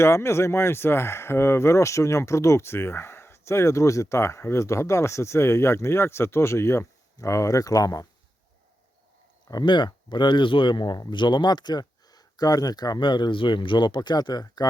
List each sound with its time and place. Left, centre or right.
0.0 s speech: left
9.5 s speech: left
13.0 s speech: left